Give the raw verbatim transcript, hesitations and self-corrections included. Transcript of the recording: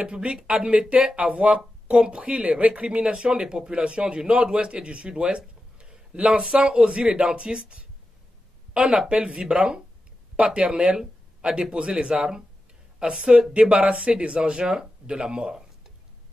République admettait avoir compris les récriminations des populations du Nord-Ouest et du Sud-Ouest, lançant aux irrédentistes un appel vibrant, paternel, à déposer les armes, à se débarrasser des engins de la mort.